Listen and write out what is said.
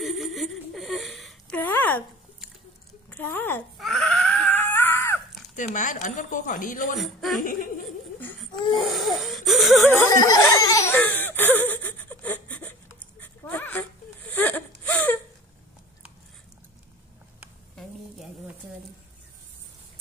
Clap. Clap. Trời má, ấn con cua khỏi đi luôn. Đi về ngồi chơi đi.